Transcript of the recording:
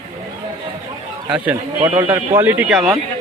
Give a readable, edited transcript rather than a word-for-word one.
আসেন, পটলটার কোয়ালিটি কেমন?